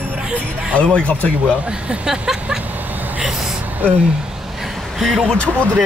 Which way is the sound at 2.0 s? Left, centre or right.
Centre.